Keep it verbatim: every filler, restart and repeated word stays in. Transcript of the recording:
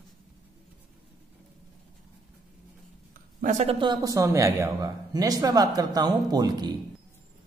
मैं ऐसा करता हूँ आपको समझ में आ गया होगा। नेक्स्ट मैं बात करता हूँ पोल की।